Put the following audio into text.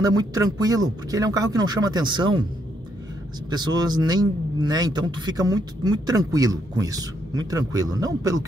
Anda muito tranquilo, porque ele é um carro que não chama atenção. As pessoas nem, né? Então tu fica muito, muito tranquilo com isso, muito tranquilo. Não pelo que